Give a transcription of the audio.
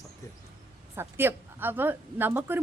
സത്യം. അപ്പൊ നമുക്കൊരു